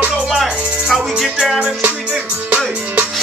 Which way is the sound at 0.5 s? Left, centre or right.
Centre.